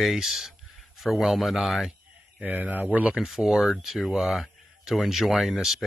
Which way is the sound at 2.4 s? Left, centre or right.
Right.